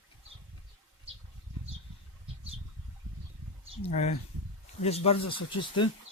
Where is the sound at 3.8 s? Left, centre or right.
Centre.